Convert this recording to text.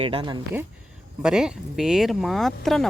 ಬೇಡ ನನಗೆ, ಬರೇ ಬೇರು ಮಾತ್ರ.